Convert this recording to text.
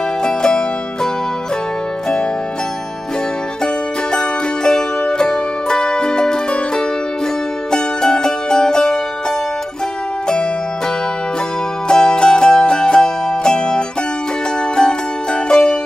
(no speech)